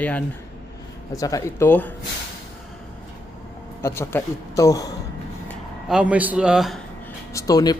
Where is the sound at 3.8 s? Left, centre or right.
Centre.